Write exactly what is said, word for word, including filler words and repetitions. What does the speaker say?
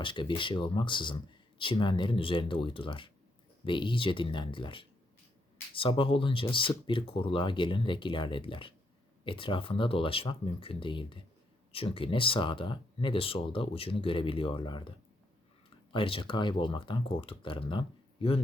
Başka bir şey olmaksızın çimenlerin üzerinde uyudular ve iyice dinlendiler. Sabah olunca sık bir koruluğa gelene dek ilerlediler. Etrafında dolaşmak mümkün değildi. Çünkü ne sağda ne de solda ucunu görebiliyorlardı. Ayrıca kaybolmaktan korktuklarından yön